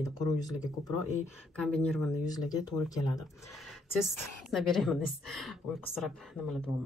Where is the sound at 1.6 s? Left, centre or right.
Centre.